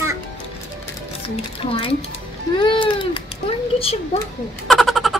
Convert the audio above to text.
Sweet corn. Corn gyud siya baho.